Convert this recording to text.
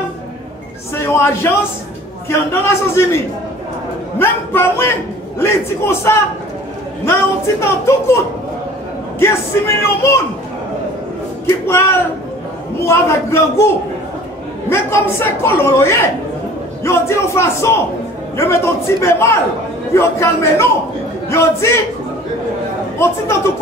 Se yon ajans ki anndan Nasyonzini. Menm pa mwen, li di konsa, nan yon ti tan tou kout, gen 6 milyon moun ki pral mouri avèk grangou. Men kòm se kolon yo ye, yo di l yon fason, yo met yon ti bemòl pou yo kalme nou. Yo di, yon ti tan tou.